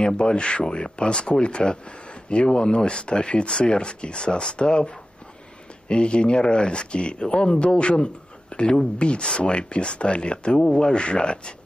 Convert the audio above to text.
Большое, поскольку его носит офицерский состав и генеральский, он должен любить свой пистолет и уважать.